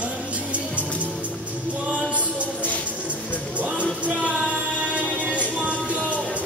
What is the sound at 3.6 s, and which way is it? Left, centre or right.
Music, right.